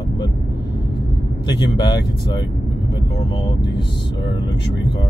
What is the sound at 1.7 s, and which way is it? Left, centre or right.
Speech, centre.